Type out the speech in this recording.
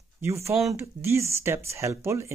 you found these steps helpful.